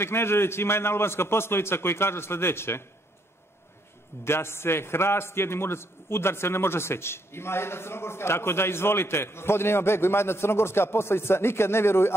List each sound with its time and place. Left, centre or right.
0.0 s a man's voice: left
4.2 s a man's voice: left